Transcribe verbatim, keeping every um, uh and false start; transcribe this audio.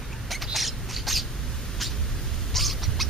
(no speech)